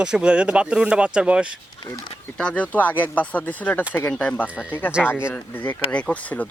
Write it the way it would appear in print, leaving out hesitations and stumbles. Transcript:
দর্শক বোঝা যায় 72 ঘন্টা বাচ্চার বয়স। এটা যেহেতু আগে এক বাচ্চা দিছিল, এটা সেকেন্ড টাইম বাচ্চা, ঠিক আছে? আগের যে একটা রেকর্ড ছিল।